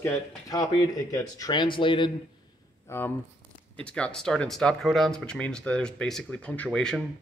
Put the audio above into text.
Get copied, it gets translated. It's got start and stop codons, which means there's basically punctuation.